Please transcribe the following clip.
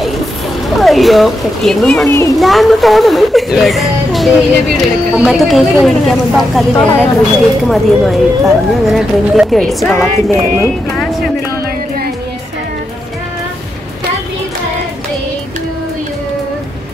അയ്യോ, പറ്റിയൊന്നും വന്നില്ല എന്ന് തോന്നുന്നു. മറ്റേ കേക്ക് മേടിക്കാൻ പോകുമ്പോൾ അവൾക്ക് അത് വേണ്ട, ഡ്രീം കേക്ക് മതിയെന്നായി പറഞ്ഞു. അങ്ങനെ ഡ്രീം കേക്ക് മേടിച്ച് കൊള്ളത്തില്ലായിരുന്നു.